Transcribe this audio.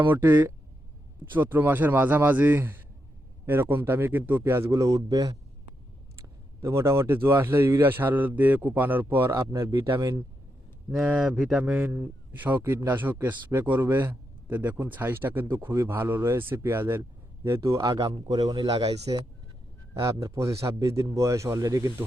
মোটামুটি চৈত্র মাসের মাঝামাঝি এরকম টাইমে কিন্তু পেঁয়াজগুলো উঠবে। তো মোটামুটি জোয়া আসলে ইউরিয়া সার দিয়ে কোপানোর পর আপনার ভিটামিন সহ কীটনাশক স্প্রে করবে। তো দেখুন সাইজটা কিন্তু খুবই ভালো রয়েছে পেঁয়াজের, যেহেতু আগাম করে উনি লাগাইছে। আপনার 25-26 দিন বয়স অলরেডি কিন্তু।